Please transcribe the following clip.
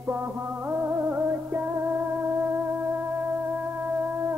पहुँचा।